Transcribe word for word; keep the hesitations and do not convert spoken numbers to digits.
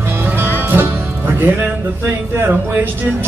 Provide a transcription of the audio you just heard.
Beginning to think that I'm wasting.